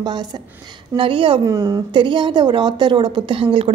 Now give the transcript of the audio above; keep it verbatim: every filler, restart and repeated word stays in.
ஆசை. நிறைய தெரியாத ஒரு ஆத்தரோட புத்தகங்கள் கூட.